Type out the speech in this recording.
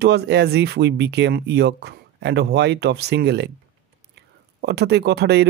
It was as if we became yolk and white of single egg. অর্থাৎ এই কথাটা।